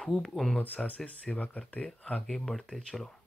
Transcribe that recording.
खूब उमंग उत्साह से सेवा करते आगे बढ़ते चलो।